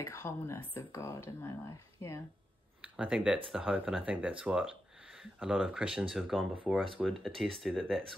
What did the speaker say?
Wholeness of God in my life. Yeah. I think that's the hope, and I think that's what a lot of Christians who have gone before us would attest to, that that's